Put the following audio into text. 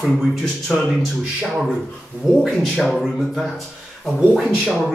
We've just turned into a shower room, walk-in shower room at that. A walk-in shower room.